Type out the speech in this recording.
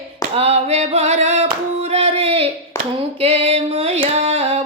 આવે ભરપૂર રે, હું કેમ?